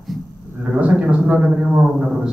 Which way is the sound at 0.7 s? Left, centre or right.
Right.